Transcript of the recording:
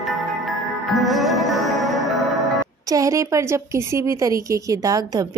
चेहरे पर जब किसी भी तरीके के दाग धब्बे।